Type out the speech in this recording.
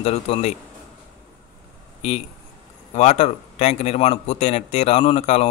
జరుగుతుంది. ఈ water tank నిర్మాణం పూర్తయినట్టే రానున్న కాలం.